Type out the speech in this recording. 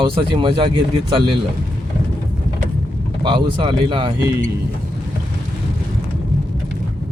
पावसाची मजा घेत घेत चाललेलं. पाऊस आलेला आहे.